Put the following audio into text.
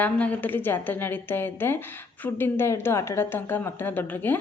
ರಾಮನಗರದಲ್ಲಿ ಜಾತ್ರೆ ನಡೀತಾ ಇದೆ. ಫುಡ್ಡಿಂದ ಹಿಡಿದು ಆಟಾಡೋ ತನಕ ಮಕ್ಕಳನ್ನ ದೊಡ್ಡರಿಗೆ.